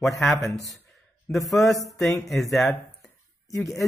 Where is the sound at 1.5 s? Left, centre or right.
Centre.